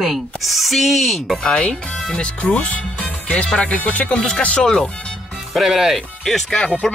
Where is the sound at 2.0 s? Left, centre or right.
Left.